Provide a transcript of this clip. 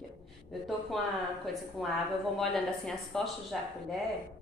Eu tô com a coisa com água, eu vou molhando assim as costas da colher.